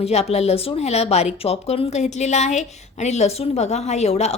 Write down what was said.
म्हणजे आपला लसूण ह्याला बारीक चॉप करून घेतलेला आहे. आणि लसूण बघा हा एवढा.